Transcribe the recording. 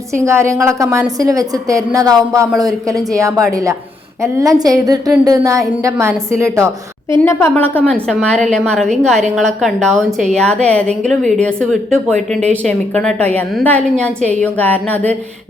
കാര്യങ്ങളൊക്കെ മനസ്സിൽ വെച്ച് തരുന്നതാവുമ്പോൾ നമ്മൾ ഒരിക്കലും ചെയ്യാൻ പാടില്ല. എല്ലാം ചെയ്തിട്ടുണ്ട് എന്നാ എന്റെ മനസ്സിൽ കേട്ടോ. പിന്നെ ഇപ്പം നമ്മളൊക്കെ മനുഷ്യന്മാരല്ലേ, മറവിയും കാര്യങ്ങളൊക്കെ ഉണ്ടാവും. ചെയ്യാതെ ഏതെങ്കിലും വീഡിയോസ് വിട്ടു പോയിട്ടുണ്ടെങ്കിൽ ക്ഷമിക്കണം കേട്ടോ. എന്തായാലും ഞാൻ ചെയ്യും. കാരണം അത്